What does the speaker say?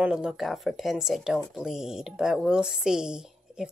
On the lookout for pens that don't bleed, but we'll see if